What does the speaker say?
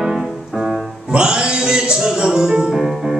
Fly me to the moon.